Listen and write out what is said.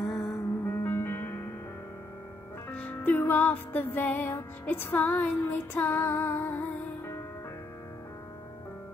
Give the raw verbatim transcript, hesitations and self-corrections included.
Threw off the veil, it's finally time.